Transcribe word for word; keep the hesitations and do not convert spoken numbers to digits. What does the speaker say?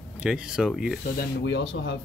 Okay, so you. So then we also have.